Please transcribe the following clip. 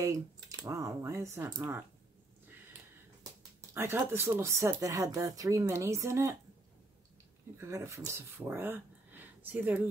Wow, why is that not? I got this little set that had the 3 minis in it. I got it from Sephora. See, they're